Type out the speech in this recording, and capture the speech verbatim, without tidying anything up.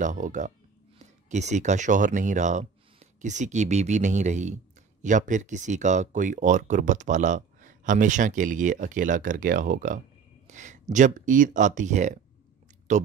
होगा। किसी का शौहर नहीं रहा, किसी की बीवी नहीं रही, या फिर किसी का कोई और कुर्बत वाला हमेशा के लिए अकेला कर गया होगा। जब ईद आती है तो।